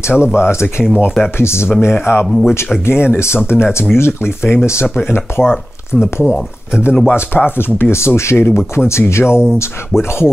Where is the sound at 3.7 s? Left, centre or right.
Left.